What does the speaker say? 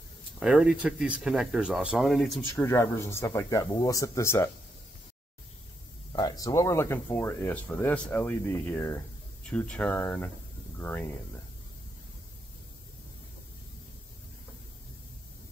I already took these connectors off, so I'm gonna need some screwdrivers and stuff like that, but we'll set this up. All right, so what we're looking for is for this LED here to turn green.